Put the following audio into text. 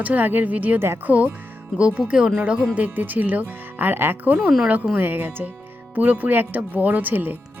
বছর আগের ভিডিও দেখো, গপুকে অন্যরকম দেখতে ছিল আর এখন অন্যরকম হয়ে গেছে, পুরোপুরি একটা বড় ছেলে।